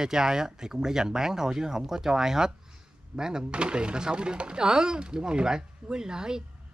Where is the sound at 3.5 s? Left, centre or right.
Right.